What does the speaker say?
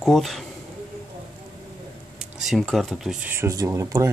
Код сим-карты, то есть все сделали правильно.